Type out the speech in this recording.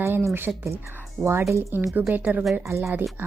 നിമിഷത്തിൽ വാർഡിൽ ഇൻക്യുബേറ്ററുകൾ അല്ലാതെ.